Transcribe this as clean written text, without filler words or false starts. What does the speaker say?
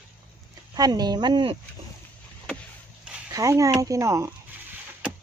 พันธุ์นี้มันขายง่ายพี่น้อง